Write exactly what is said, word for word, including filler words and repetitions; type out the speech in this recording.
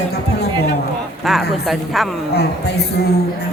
กับพรบ พระเพิ่นก็ทำ ออกไปสู่